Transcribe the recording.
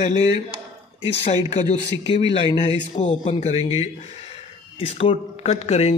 पहले इस साइड का जो सिके हुई लाइन है इसको ओपन करेंगे, इसको कट करेंगे।